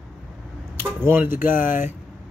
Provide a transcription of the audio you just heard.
Wanted the guy.